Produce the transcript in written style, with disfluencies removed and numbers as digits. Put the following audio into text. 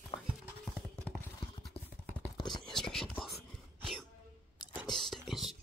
Right here. It's an illustration of you, and this is the